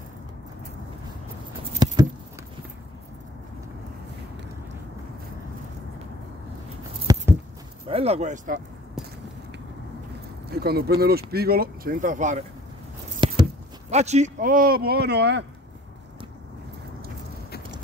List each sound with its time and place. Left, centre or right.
1.6 s patter: centre
7.1 s a sound: centre
7.9 s speech: right
10.6 s speech: right